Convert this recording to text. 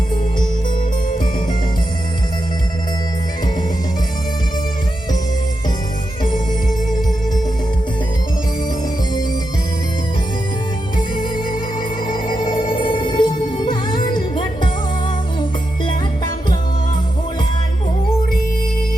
ลมพันพัดตองลัดตามคลองผู้ลานผู้รี